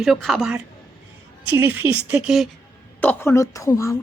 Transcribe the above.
এলো খাবার। Chilli fish থেকে তখনও ধোঁয়া।